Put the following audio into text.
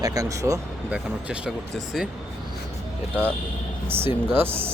একাংশ দেখানোর চেষ্টা করতেছি। এটা সিম গাছ।